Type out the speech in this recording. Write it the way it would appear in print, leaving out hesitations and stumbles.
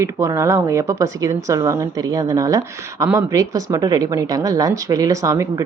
போகிறனால அவங்க எப்போ பசிக்குதுன்னு சொல்லுவாங்கன்னு தெரியாதனால அம்மா பிரேக்ஃபாஸ்ட் மட்டும் ரெடி பண்ணிட்டாங்க. லஞ்ச் வெளியில் சாமி கும்பிட்டு.